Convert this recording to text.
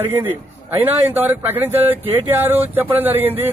జరిగింది. అయినా ఇంతవరకు ప్రకటించలేదు. కేటీఆర్ చెప్పడం జరిగింది.